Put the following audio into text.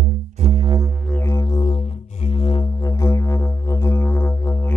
(no speech)